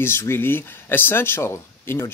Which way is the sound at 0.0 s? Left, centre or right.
Left.